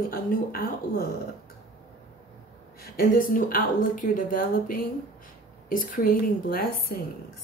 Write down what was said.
A new outlook. And this new outlook you're developing is creating blessings.